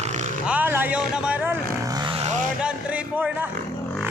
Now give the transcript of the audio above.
Ah, layo na mga idol. More than 3-4 na.